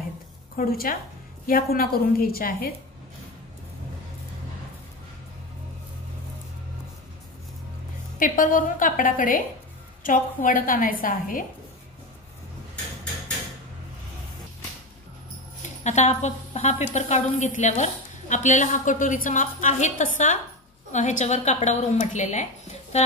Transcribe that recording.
आहेत. खडूच्या या खुणा करून घ्यायच्या आहेत. पेपरवरून कापडाकडे चॉक वडत आणायचा आहे. आता आपण हा पेपर काढून घेतल्यावर आपल्याला हा कटोरीचा माप आहे तसा ह्याच्यावर कापडावर उमटलेला आहे. तर